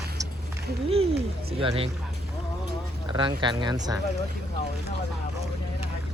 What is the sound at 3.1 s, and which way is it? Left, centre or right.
Speech, centre.